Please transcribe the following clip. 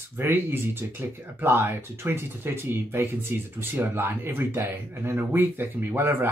It's very easy to click apply to 20 to 30 vacancies that we see online every day, and in a week there can be well over